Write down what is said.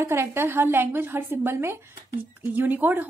Character, हर language, हर symbol में Unicode.